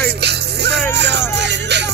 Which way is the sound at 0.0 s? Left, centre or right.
Right.